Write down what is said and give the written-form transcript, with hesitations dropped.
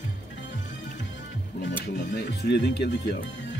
Ulan maşallah ne sürüye denk geldik ya.